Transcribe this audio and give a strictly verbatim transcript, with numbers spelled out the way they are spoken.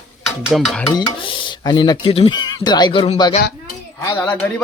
एकदम भारी आणि नक्की तुम्ही ट्राय करून बघा. हा झाला गरीब.